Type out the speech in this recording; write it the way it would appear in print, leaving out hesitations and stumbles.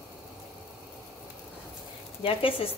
Ya que se